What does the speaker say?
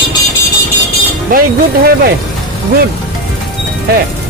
भाई गुड है भाई, गुड है।